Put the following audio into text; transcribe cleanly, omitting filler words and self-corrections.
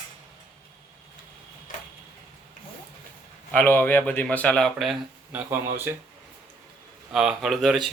હાલો, હવે આ બધી મસાલા આપણે નાખવામાં આવશે. આ હળદર છે.